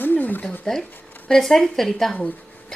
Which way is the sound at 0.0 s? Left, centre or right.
Left.